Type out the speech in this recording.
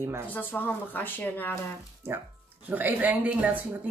Dus dat is wel handig als je naar de... Ja. Dus nog even één ding laten zien wat